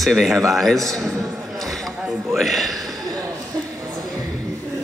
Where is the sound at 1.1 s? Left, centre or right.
Centre.